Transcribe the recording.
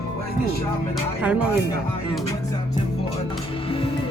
응. 달멍인데. 응.